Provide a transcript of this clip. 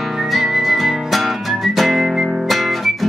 (no speech)